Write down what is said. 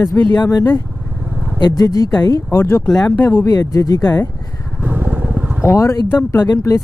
भी लिया मैंने HJG का ही, और जो क्लैंप है वो भी HJG का है, और एकदम plug and play.